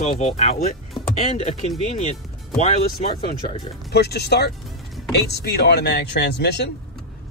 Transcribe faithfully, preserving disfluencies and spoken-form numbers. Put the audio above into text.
twelve volt outlet, and a convenient wireless smartphone charger. Push to start, eight speed automatic transmission.